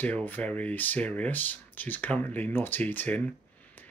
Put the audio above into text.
Still very serious. She's currently not eating.